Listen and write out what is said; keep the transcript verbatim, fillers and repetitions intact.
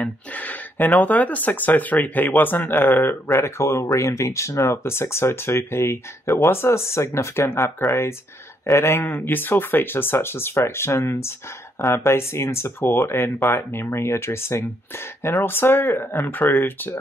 And although the six oh three P wasn't a radical reinvention of the six oh two P, it was a significant upgrade, adding useful features such as fractions, uh, base end support, and byte memory addressing. And it also improved